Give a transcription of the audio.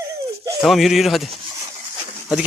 Tamam, yürü yürü hadi. Hadi.